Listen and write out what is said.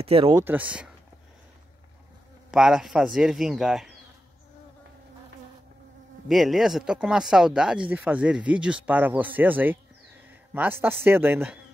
Ter outras para fazer vingar. Beleza? Tô com umas saudades de fazer vídeos para vocês aí, mas tá cedo ainda.